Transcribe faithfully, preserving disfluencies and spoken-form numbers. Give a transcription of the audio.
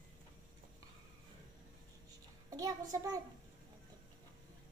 Agi ako sabad.